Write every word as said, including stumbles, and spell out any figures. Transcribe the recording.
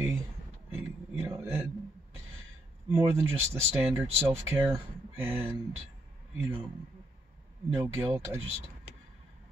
You know, more than just the standard self-care and, you know, no guilt. I just,